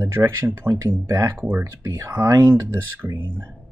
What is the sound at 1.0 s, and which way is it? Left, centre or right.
Speech, right.